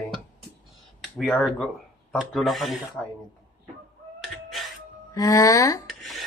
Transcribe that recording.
Tatlo lang kami kakain ito. Ha?